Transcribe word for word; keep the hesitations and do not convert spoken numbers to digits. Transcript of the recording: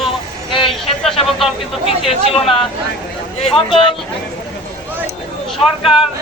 এই স্বেচ্ছাসেবক দল কিন্তু পিছিয়ে ছিল না। সকল সরকার।